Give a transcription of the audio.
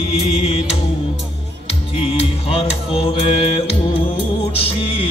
Ti harfove uči.